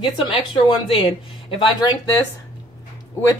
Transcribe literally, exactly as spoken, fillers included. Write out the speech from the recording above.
Get some extra ones in. If I drink this with